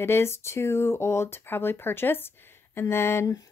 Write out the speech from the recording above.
It is too old to probably purchase. And then